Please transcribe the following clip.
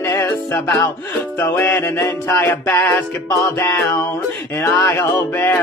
About throwing an entire basketball down an aisle.